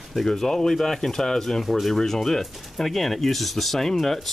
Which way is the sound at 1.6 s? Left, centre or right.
Centre.